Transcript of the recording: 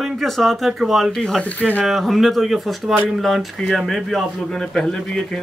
इनके साथ है क्वालिटी हटके है। हमने तो ये first volume launch किया है, मैं भी आप लोगों ने पहले भी ये कहीं।